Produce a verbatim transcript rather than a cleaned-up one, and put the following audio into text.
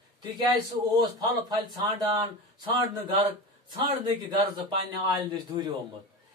تِکیازِ سُہ اوس پھلہٕ پھلہِ ژھانڈان ژھانڈنہٕ گر ژھانڈنٕکہِ غرضہٕ پننہِ آلہِ نِش دوٗریومُت۔